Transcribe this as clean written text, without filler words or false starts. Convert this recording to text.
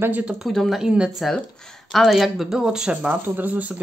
Będzie to pójdą na inny cel, ale jakby było trzeba, to od razu sobie.